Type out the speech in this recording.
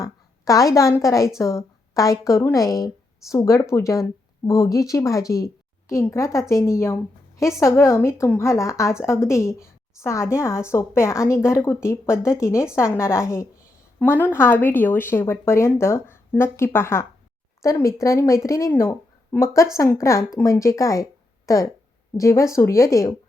काय दान करायचं, काय करू नये, सुगड पूजन, भोगीची भाजी, किंक्राताचे नियम, हे सगळं मी तुम्हाला आज अगदी साध्या, सोप्या आणि घरगुती पद्धतीने सांगणार आहे. म्हणून हा व्हिडिओ शेवटपर्यंत नक्की पहा. तर मित्र आणि मैत्रिणींनो, मकर संक्रांत म्हणजे काय? तर जेव्हा सूर्यदेव